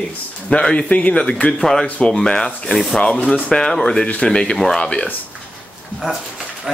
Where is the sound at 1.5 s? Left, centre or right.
Centre.